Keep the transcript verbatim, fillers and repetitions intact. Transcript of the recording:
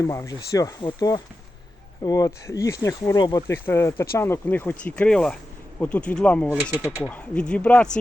Нема вже. Все, ото. От. Їхня хвороба тих та- тачанок, у них оті крила отут відламувалися отако. Від вібрації.